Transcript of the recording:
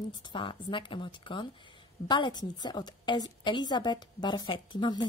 Wydawnictwa Znak Emotikon, Baletnice od Elizabeth Barfetti. Mam